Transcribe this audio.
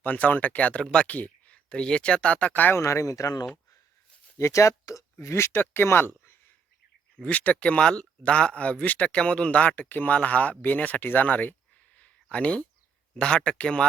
55% अद्रक बाकी आहे. तर याच्यात आता काय होणार आहे मित्रांनो, याच्यात 20% माल, 20% माल, 20 टक्क्यामधून 10% माल हा बेण्यासाठी जाणार आहे आणि 10% माल.